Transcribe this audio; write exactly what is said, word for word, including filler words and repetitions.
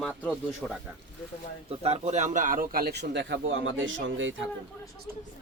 মাত্র দুশো টাকা। তো তারপরে আমরা আরো কালেকশন দেখাবো, আমাদের সঙ্গেই থাকুন।